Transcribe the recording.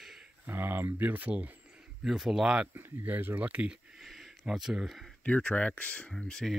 Beautiful, beautiful lot. You guys are lucky. Lots of deer tracks I'm seeing.